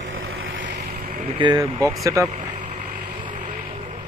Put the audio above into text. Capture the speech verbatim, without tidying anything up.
এদিকে box set up.